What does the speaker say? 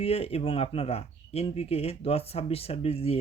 এবং আপনারা এনপিকে 10-26-26 দিয়ে।